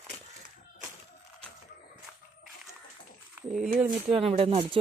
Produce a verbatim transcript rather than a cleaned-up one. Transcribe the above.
വെയിൽ കളഞ്ഞിട്ട് വേണം ഇവിടെ ഒന്ന് അടിച്ചു.